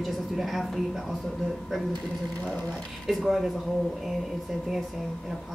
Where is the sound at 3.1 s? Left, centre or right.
Centre.